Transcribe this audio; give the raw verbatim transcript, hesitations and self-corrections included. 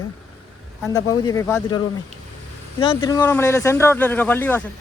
அந்த பகுதியை போய் பார்த்துட்டு வருவோமே. இதான் திருகோணமலையில் சென்ட்ரோட்டில் இருக்க பள்ளிவாசல்.